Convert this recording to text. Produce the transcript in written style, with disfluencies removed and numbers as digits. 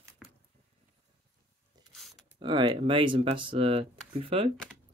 Alright, Amaze Ambassador Bufo.